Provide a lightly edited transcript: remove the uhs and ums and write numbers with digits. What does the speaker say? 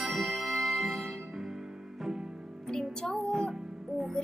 Крім цього, у грі.